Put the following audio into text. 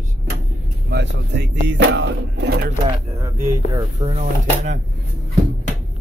Might as well take these out. And there's that VH or Furuno antenna.